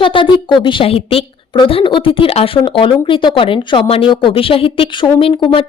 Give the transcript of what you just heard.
শতাধিক কবি সাহিত্যিক। প্রধান অতিথির আসন অলঙ্কৃত করেন সম্মানীয় কবি সাহিত্যিক সৌমেন কুমার।